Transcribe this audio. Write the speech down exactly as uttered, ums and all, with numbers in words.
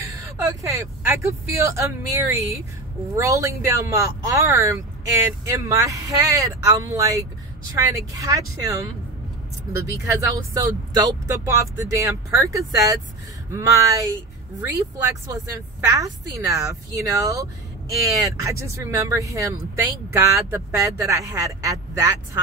Okay, I could feel Amiri rolling down my arm, and in my head, I'm like trying to catch him. But because I was so doped up off the damn Percocets, my reflex wasn't fast enough, you know? And I just remember him, thank God the bed that I had at that time.